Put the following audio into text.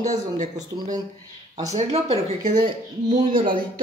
Donde acostumbren hacerlo, pero que quede muy doradito.